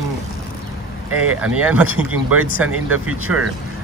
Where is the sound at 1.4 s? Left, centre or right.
Centre.